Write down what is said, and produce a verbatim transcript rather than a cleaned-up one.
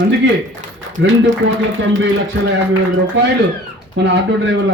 మందికి రెండు కోట్ల తొంభై లక్షల యాభై వేల రూపాయలు మన ఆటో డ్రైవర్ల.